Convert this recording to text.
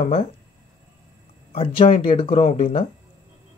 நம்ம அட்ஜாயிண்ட் எடுக்கிறோம் அப்படின்னா.